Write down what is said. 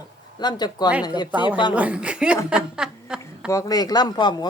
ลำจักก่อนให้ ในกระเป๋า เอฟซีฟัง ให้ล้น บอกเลขลำพร้อม